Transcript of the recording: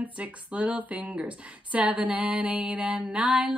6 little fingers, 7 and 8 and 9.